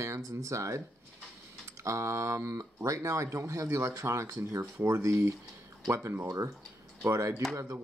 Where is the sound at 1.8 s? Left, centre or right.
Right.